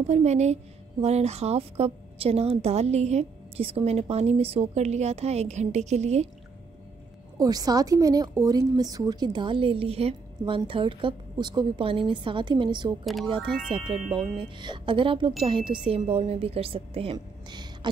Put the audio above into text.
पर मैंने 1.5 कप चना दाल ली है, जिसको मैंने पानी में सोक कर लिया था 1 घंटे के लिए। और साथ ही मैंने ऑरेंज मसूर की दाल ले ली है 1/3 कप, उसको भी पानी में साथ ही मैंने सोक कर लिया था सेपरेट बाउल में। अगर आप लोग चाहें तो सेम बाउल में भी कर सकते हैं।